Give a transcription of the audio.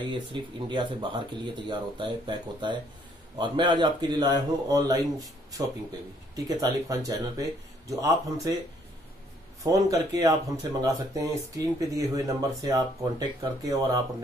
ये सिर्फ इंडिया से बाहर के लिए तैयार होता है, पैक होता है। और मैं आज आपके लिए लाया हूँ ऑनलाइन शॉपिंग पे भी, ठीक है, तालिब खान चैनल पे, जो आप हमसे फोन करके आप हमसे मंगा सकते हैं। स्क्रीन पे दिए हुए नंबर से आप कांटेक्ट करके और आप अपने